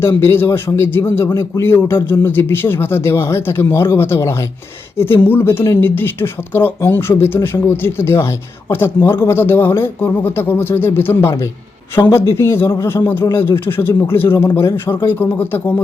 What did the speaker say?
দাম বেড়ে যাওয়ার সঙ্গে জীবনযাপনে কুলিয়ে ওঠার জন্য যে বিশেষ ভাতা দেওয়া হয় তাকে মহার্ঘ ভাতা বলা হয়। এতে মূল বেতনের নির্দিষ্ট শতকরা অংশ বেতনের সঙ্গে অতিরিক্ত দেওয়া হয়। অর্থাৎ মহার্ঘ ভাতা দেওয়া হলে কর্মকর্তা কর্মচারীদের বেতন বাড়বে। সংবাদ ব্রিফিংয়ে জনপ্রশাসন মন্ত্রণালয়ের জ্যেষ্ঠ সচিব মুখলেসুর রহমান বলেন, সরকারি কর্মকর্তা।